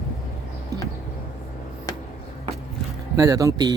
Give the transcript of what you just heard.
น่าจะต้องตี